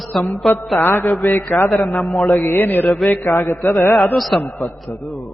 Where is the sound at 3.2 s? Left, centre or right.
Left.